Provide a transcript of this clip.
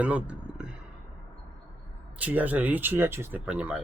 Ну, чи я щось не розумію.